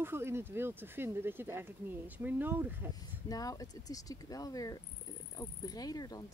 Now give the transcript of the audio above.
In het wild te vinden dat je het eigenlijk niet eens meer nodig hebt. Nou, het is natuurlijk wel weer ook breder dan.